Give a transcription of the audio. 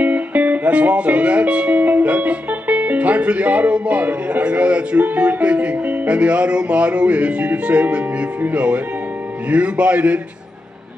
That's Waldo's. So that's time for the auto motto. I know that's what you were thinking. And the auto motto is, you can say it with me if you know it, you bite it.